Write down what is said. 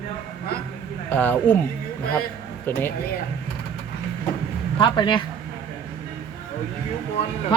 อุ้มนะครับ ตัวนี้ พับไปเนี่ย